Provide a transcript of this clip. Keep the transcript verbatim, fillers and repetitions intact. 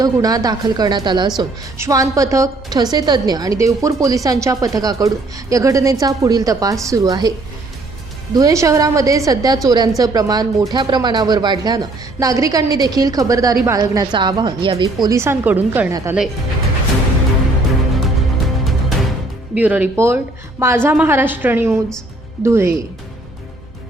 गुन्हा दाखल करण्यात आला असून श्वान पथक, ठसे तज्ज्ञ आणि देवपूर पोलिसांच्या पथकाकडून या घटनेचा पुढील तपास सुरू आहे. धुळे शहरामध्ये सध्या चोऱ्यांचं प्रमाण मोठ्या प्रमाणावर वाढल्यानं नागरिकांनी देखील खबरदारी बाळगण्याचं आवाहन यावेळी पोलिसांकडून करण्यात आलंय. ब्युरो रिपोर्ट, माझा महाराष्ट्र न्यूज, धुळे.